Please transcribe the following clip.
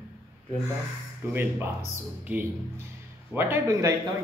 12 pass. 12 pass. Okay. What are you doing right now?